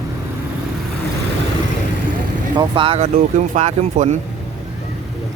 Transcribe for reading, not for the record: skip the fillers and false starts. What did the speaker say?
ท้องฟ้าก็ดูครึ้มฟ้าครึ้มฝน